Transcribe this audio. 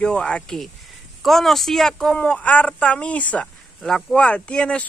Yo aquí, conocida como Artemisa, la cual tiene